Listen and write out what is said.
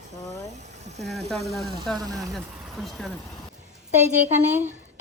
তাই যে এখানে।